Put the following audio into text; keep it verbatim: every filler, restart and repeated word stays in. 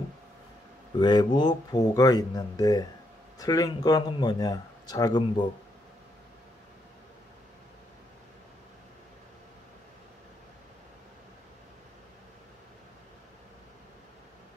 외부 보가 있는데 틀린 거는 뭐냐? 작은 보.